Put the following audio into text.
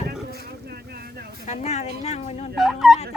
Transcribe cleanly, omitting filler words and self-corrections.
หันหน้าไปนั่งไว้นู่นทางนู้นน่าจะ